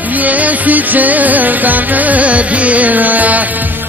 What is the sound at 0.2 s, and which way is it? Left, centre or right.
Music, right.